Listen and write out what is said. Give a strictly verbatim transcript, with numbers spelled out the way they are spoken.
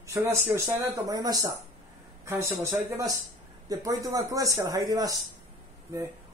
人助けをしたいなと思いました。感謝もされてます。で、ポイントがくがつから入ります。ね。